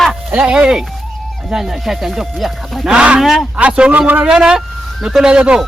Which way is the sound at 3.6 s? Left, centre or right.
Right.